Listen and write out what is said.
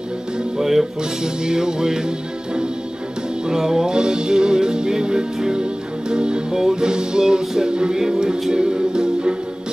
Why you're pushing me away? What I wanna do is be with you, hold you close and be with you.